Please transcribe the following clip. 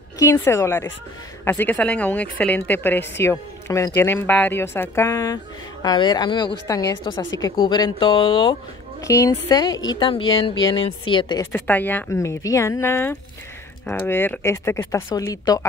15 dólares. Así que salen a un excelente precio. Miren, tienen varios acá. A ver, a mí me gustan estos, así que cubren todo. 15 y también vienen 7. Este está ya mediana. A ver, este que está solito.